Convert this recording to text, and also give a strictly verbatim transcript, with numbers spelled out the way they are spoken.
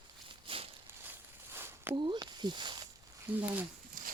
อุ้ยพี่ มันบ่น่ะ